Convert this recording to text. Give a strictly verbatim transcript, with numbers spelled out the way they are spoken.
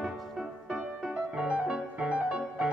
(no speech)